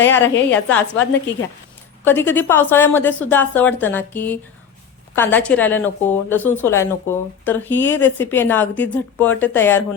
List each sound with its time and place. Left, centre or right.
0.1 s a woman's voice: centre
2.0 s a woman's voice: centre